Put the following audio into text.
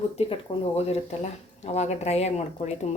ಬುತ್ತಿ ಕಟ್ಕೊಂಡು ಹೋಗೋದಿರುತ್ತಲ್ಲ, ಆವಾಗ ಡ್ರೈ ಆಗಿ ಮಾಡ್ಕೊಳ್ಳಿ ತುಂಬ.